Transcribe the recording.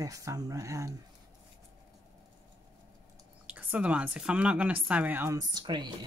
If I'm because otherwise, if I'm not going to sew it on screen,